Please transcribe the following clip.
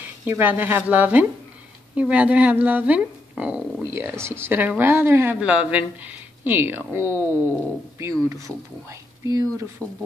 You rather have lovin'? You rather have lovin'? Oh, yes. He said, I'd rather have lovin'. Yeah. Oh, beautiful boy. Beautiful boy.